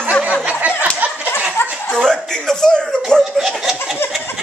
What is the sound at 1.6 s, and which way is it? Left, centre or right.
Chuckle, left.